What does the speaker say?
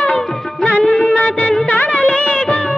നന്മതൻ തണലേകും.